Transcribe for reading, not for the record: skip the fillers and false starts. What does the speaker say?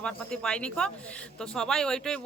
খাবার পাতি পাইনি খো। তো সবাই ওইটাই।